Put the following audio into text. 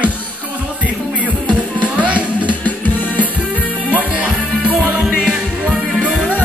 กูสูสีหูหมีหูหมู เฮ้ย กลัวลมดี กลัวผิดรูแล้ว